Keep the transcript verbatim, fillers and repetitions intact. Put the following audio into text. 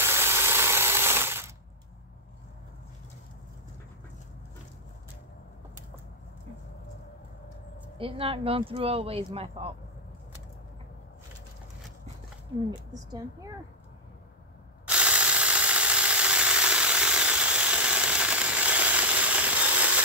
It's not going through all the way is my fault. I'm gonna get this down here.